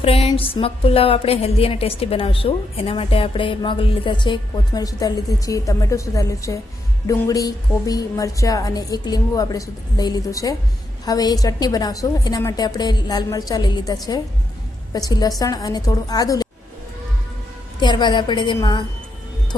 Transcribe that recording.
Friends, મગ પુલાવ આપણે healthy અને tasty બનાવશું. એના માટે આપણે મગ લીધા છે, કોથમરી સુધારી લીધી છે, ટમેટું સુધારેલું છે, ડુંગળી, કોબી, મરચાં અને એક લીંબુ આપણે લઈ લીધું છે. હવે એ ચટણી બનાવશું. એના માટે આપણે લાલ મરચાં લઈ લીધા છે, પછી લસણ અને થોડું આદું. ત્યારબાદ આપણે તેમાં